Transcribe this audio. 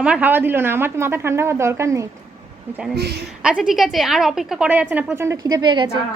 আমার হাওয়া দিল না, আমার তো মাথা ঠান্ডা হওয়ার দরকার নেই, জানেন। আচ্ছা ঠিক আছে, আর অপেক্ষা করা যাচ্ছে না, প্রচণ্ড খিদে পেয়ে গেছে।